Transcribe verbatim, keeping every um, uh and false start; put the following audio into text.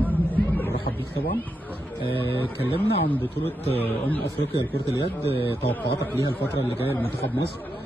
برحب بيك طبعا. آه، اتكلمنا عن بطولة آه، أمم أفريقيا لكرة اليد، آه، توقعاتك ليها الفترة اللي جاية لمنتخب مصر.